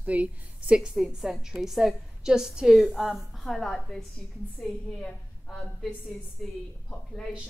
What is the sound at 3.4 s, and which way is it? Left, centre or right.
A woman's voice, centre.